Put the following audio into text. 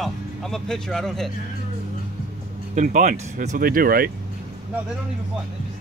I'm a pitcher. I don't hit. Then bunt. That's what they do, right? No, they don't even bunt. They just